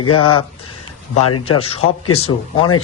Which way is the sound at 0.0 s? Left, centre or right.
Left.